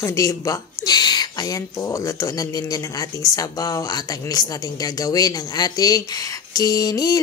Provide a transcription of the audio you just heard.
Diba? Ayan po, luto na din yan ang ating sabaw. At ang next natin gagawin ang ating kinilaw.